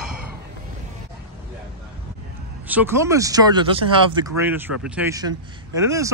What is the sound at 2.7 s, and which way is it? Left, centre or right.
Speech, centre.